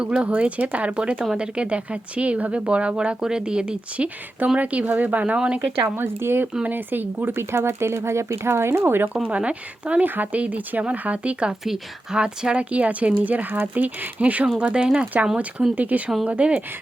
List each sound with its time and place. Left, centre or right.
0.0 s speech: centre
5.5 s speech: right
6.7 s speech: right
7.3 s speech: right
9.3 s speech: right
12.7 s speech: right
14.6 s speech: centre
15.1 s speech: right